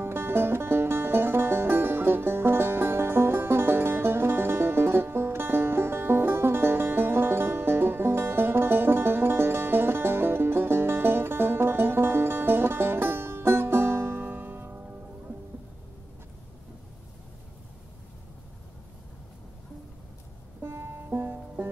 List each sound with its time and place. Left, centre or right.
0.0 s music: right
14.2 s music: right
20.6 s music: right